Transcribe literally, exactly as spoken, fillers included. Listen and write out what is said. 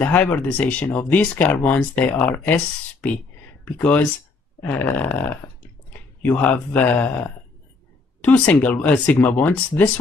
The hybridization of these carbons, they are S P, because uh, you have uh, two single uh, sigma bonds. This